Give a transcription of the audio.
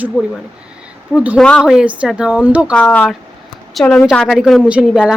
পরিমাণে, পুরো ধোঁয়া হয়ে এসছে, একদম অন্ধকার। চলো আমি তাড়াতাড়ি করে মুছে নিই, বেলা।